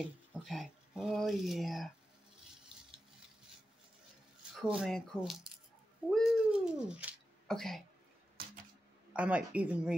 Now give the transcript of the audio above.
Okay. Oh, yeah. Cool, man. Cool. Woo! Okay. I might even read.